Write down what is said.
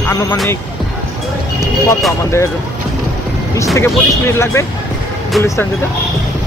আনুমানিক কত আমাদের 20 থেকে 25 মিনিট লাগবে গুলিস্তান যেতে।